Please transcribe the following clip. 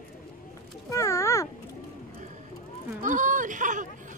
No. Oh, no.